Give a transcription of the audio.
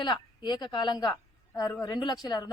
ఏకకాలంగా 2 లక్షల రుణ.